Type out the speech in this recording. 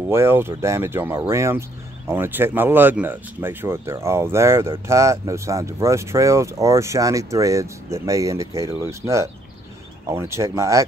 Welds or damage on my rims. I want to check my lug nuts to make sure that they're all there, they're tight, no signs of rust trails or shiny threads that may indicate a loose nut. I want to check my